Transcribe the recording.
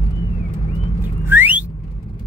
(no speech)